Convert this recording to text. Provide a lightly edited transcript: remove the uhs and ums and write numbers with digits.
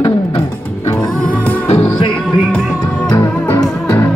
Say, baby.